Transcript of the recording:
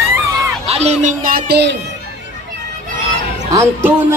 Alamin natin ang tunay.